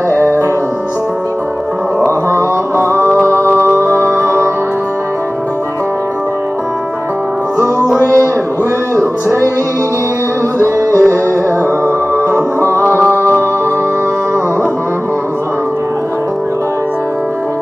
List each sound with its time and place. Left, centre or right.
0.2 s music: right
2.0 s mantra: right
3.4 s music: right
10.9 s music: left
12.2 s music: right